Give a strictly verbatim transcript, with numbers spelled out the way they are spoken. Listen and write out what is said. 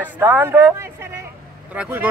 Stando. Tra cui.